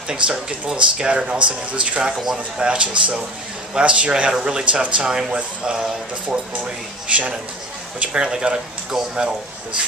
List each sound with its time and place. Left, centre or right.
0.1 s speech: right